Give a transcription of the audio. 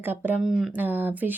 அதுக்கப்புறம் ஃபிஷ்.